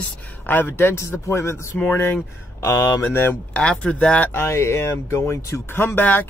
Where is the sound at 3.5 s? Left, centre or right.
Centre.